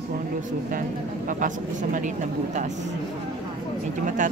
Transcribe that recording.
Po ang lusutan. Papasok po sa maliit na butas. Medyo.